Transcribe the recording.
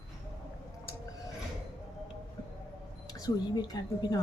สู้ชีวิตคักอยู่พี่น้อง